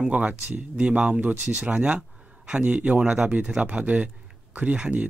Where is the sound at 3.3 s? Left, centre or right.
Right.